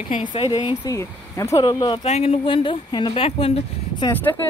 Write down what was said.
Can't say they ain't see it. And put a little thing in the window, in the back window, saying sticker.